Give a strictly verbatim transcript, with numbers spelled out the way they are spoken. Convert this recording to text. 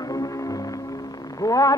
Guarda.